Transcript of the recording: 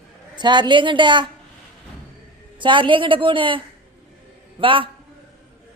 Charlie എങ്ങട്ടാ? Charlie എങ്ങട്ടാ പോണേ? വാ.